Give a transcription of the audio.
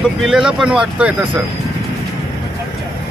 तो पिलेला पण वाटतोय तसं.